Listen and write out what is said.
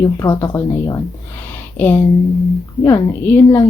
Yung protocol na yon. And yun lang.